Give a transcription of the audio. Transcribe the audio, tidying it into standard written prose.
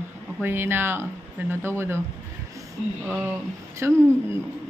ꯑꯩꯈꯣꯏꯅ ꯀꯩꯅꯣ ꯇꯧꯕꯗꯣ, ꯁꯨꯝ꯫